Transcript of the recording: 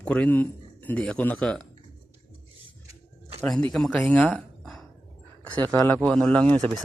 Ko rin, hindi ako parang hindi ka makahinga. Kasi akala ko ano lang yun, sabi.